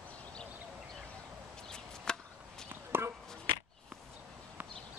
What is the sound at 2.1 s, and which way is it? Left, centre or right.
Chop, centre.